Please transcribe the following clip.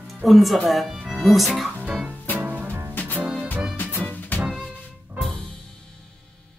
Unsere Musiker.